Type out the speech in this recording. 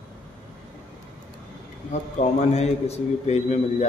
बहुत कॉमन है, ये किसी भी पेज में मिल जाए।